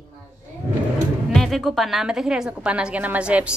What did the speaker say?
Ναι, δεν κοπανάμε, δεν χρειάζεται να κοπανάς για να μαζέψεις.